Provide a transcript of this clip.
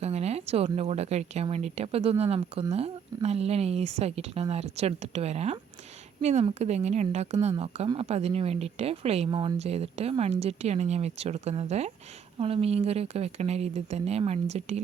അങ്ങനെ ചോറിന്റെ കൂടെ കഴിക്കാൻ വേണ്ടിയിട്ട്. അപ്പോൾ ഇതൊന്ന് നമുക്കൊന്ന് നല്ല നൈസാക്കിയിട്ടൊന്ന് അരച്ചെടുത്തിട്ട് വരാം. ഇനി നമുക്കിതെങ്ങനെ ഉണ്ടാക്കുന്നത് നോക്കാം. അപ്പോൾ അതിന് വേണ്ടിയിട്ട് ഫ്ലെയിം ഓൺ ചെയ്തിട്ട് മൺചട്ടിയാണ് ഞാൻ വെച്ച് കൊടുക്കുന്നത്. നമ്മൾ മീൻ കറിയൊക്കെ വെക്കണ രീതിയിൽ തന്നെ മൺചട്ടിയിൽ.